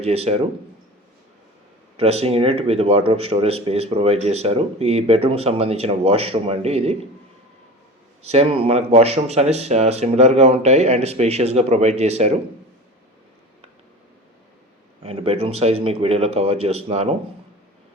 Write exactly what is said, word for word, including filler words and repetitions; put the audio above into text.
చేశారు. Dressing unit with wardrobe storage space provide చేశారు. ఈ బెడ్రూమ్కి సంబంధించిన వాష్రూమ్ అండి ఇది. సేమ్ మనకు వాష్రూమ్స్ అనేవి సిమిలర్గా ఉంటాయి అండ్ స్పేషియస్గా ప్రొవైడ్ చేశారు. And bedroom size మీకు వీడియోలో కవర్ చేస్తున్నాను.